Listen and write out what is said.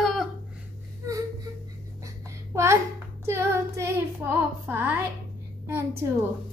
1, 2, 3, 4, 5, and 2.